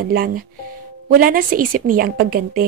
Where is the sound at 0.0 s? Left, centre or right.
Right.